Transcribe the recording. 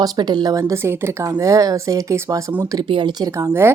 ஹாஸ்பிட்டலில் வந்து சேர்த்துருக்காங்க. செயற்கை சுவாசமும் திருப்பி அளிச்சிருக்காங்க.